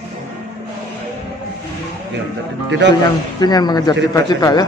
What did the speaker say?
Ya, tidak Ingin mengejar cita-cita ya.